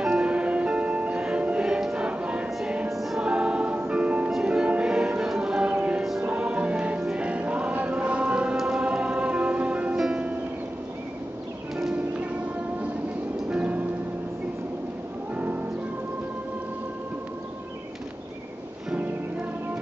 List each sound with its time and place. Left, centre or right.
0.0 s music: centre
2.9 s music: centre
3.2 s music: centre
13.5 s music: right
15.3 s music: right